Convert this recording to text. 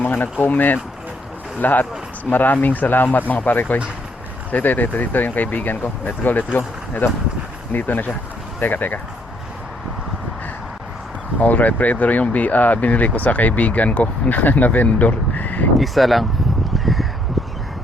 Mga nag-comment, lahat, maraming salamat, mga pare ko. So ito yung kaibigan ko. Let's go, let's go. Ito, dito na siya. Teka, teka. Alright, pre, ito yung binili ko sa kaibigan ko na vendor. Isa lang.